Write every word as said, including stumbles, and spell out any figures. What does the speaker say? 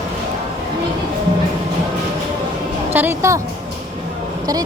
Charita. Charita.